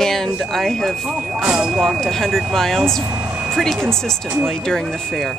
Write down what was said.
And I have walked 100 miles pretty consistently during the fair.